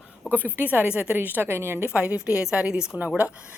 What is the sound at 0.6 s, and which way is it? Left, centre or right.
A woman's voice, right.